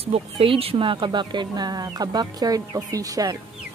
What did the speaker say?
Facebook page mga kabakyard na Kabakyard Official.